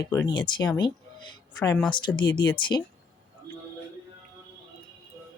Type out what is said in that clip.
করে নিয়েছি আমি। ফ্রাই মাছটা দিয়ে দিয়েছি।